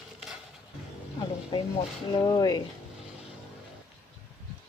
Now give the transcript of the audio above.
เอาลงไปหมดเลย